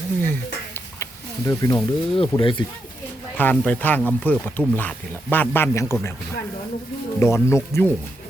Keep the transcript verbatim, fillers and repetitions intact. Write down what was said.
เด้อพี่น้องเด้อผู้ใดสิ ผ่านไปทางอำเภอปทุมราชนี่ละบ้านบ้านหยังก่อนแม่คุณ บ้านดอนนกยูง ดอนนกยูง